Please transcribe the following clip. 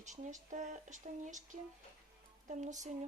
Штанішки темно-синього.